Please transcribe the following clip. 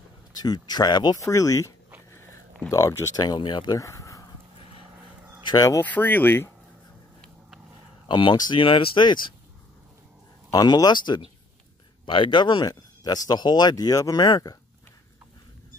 To travel freely. The dog just tangled me up there. Travel freely amongst the United States, unmolested by a government. That's the whole idea of America.